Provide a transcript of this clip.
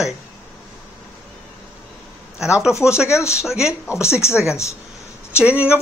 And after 4 seconds, again after 6 seconds, changing of